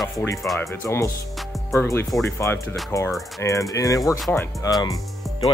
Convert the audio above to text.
45. It's almost perfectly 45 to the car, and it works fine. Don't